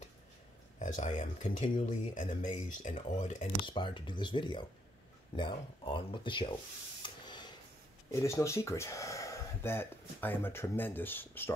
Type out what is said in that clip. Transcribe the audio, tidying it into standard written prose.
As I am continually and amazed and awed and inspired to do this video. Now, on with the show. It is no secret that I am a tremendous Star